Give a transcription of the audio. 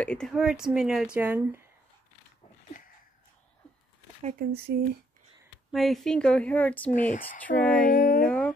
It hurts me, Neljan. I can see. My finger hurts me. It's dry. Look.